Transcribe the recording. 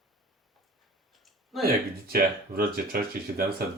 No i jak widzicie, w rozdzielczości 700.